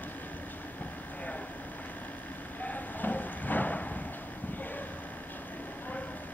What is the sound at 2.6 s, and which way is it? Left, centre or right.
Clip-clop, left.